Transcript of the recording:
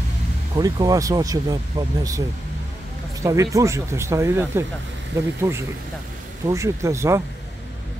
Koliko vas hoće da podnese? Šta vi tužite, šta idete da bi tužili? Da. Tužite za?